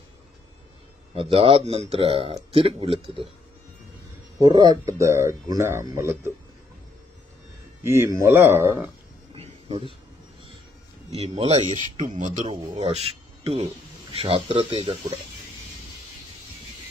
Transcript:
ಅದಾದ ನಂತರ ತಿರುಗಿ ಬೀಳುತ್ತದು. ಹೋರಾಟದ ಗುಣ ಮೊಲದ್ದು. ಈ ಮೊಲ ನೋಡಿ, ಈ ಮೊಲ ಎಷ್ಟು ಮಧುರವೋ ಅಷ್ಟು ಕ್ಷಾತ್ರತೇಜ ಕೂಡ.